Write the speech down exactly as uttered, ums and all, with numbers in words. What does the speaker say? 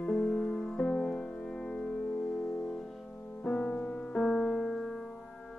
(no speech)